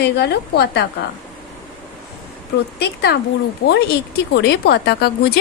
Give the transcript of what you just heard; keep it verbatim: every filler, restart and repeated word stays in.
হয়ে গেল পতাকা। প্রত্যেক তাঁবুর উপর একটি করে পতাকা গুঁজে।